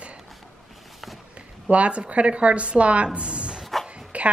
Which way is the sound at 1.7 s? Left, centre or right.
Right.